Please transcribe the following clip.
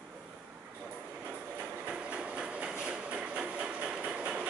(no speech)